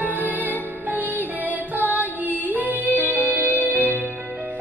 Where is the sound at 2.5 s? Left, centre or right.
Right.